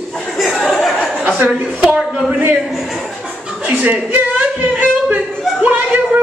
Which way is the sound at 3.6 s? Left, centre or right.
Right.